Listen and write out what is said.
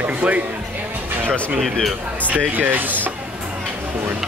Second plate. Trust me, you do. Steak, eggs, corn.